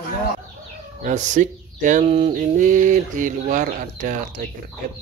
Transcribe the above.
Asik. Dan ini di luar ada Tiger Cat.